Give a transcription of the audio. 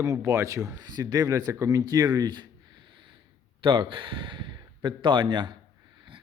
Бачу. Всі дивляться, коментують. Так, питання.